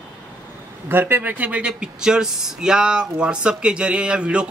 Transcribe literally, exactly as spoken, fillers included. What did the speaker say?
घर पे बैठे बैठे पिक्चर्स या व्हाट्सएप के जरिए या वीडियो।